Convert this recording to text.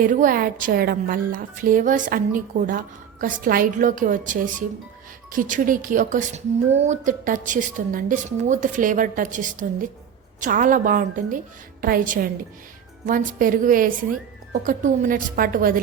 పెరుగు యాడ్ చేయడం వల్ల ఫ్లేవర్స్ అన్నీ కూడా ఒక స్లైడ్లోకి వచ్చేసి కిచిడికి ఒక స్మూత్ టచ్ ఇస్తుందండి. Smooth flavour touch ఇస్తుంది. చాలా బాగుంటుంది, ట్రై చేయండి. వన్స్ పెరుగు వేసి ఒక 2 మినిట్స్ పాటు.